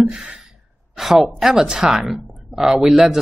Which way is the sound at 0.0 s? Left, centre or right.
Centre.